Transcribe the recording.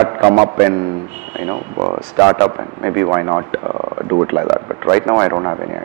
Come up and start up, and maybe why not do it like that. But right now I don't have any.